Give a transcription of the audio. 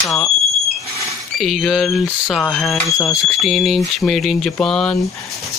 Saw Eagle saw hand saw 16 inch, made in Japan.